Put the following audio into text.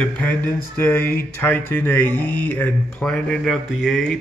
Independence Day, Titan AE, and Planet of the Apes.